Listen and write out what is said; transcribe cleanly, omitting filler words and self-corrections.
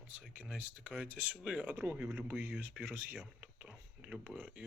Цей кінець стикається сюди, а другий в будь-який USB роз'єм. Тобто любий.